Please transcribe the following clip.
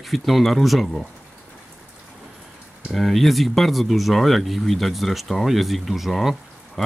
Kwitną na różowo. Jest ich bardzo dużo, jak ich widać zresztą, jest ich dużo.